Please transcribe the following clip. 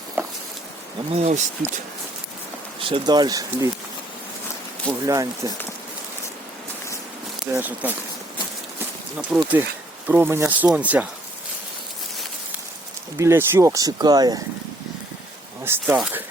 А ми ось тут ще далі, погляньте. Теж отак напроти променя сонця. Білячок чекає. Ось так.